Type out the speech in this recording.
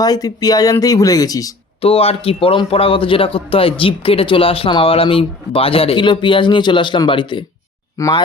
ভাই তুই পেঁয়াজ আনতেই ভুলে গেছিস। তো আর কি, পরম্পরাগত যেটা করতে হয়, জিভ কেটে চলে আসলাম আবার আমি বাজারে। কিলো পেঁয়াজ নিয়ে চলে আসলাম বাড়িতে। মা।